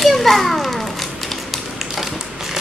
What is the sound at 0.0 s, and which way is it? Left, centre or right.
Children playing, centre.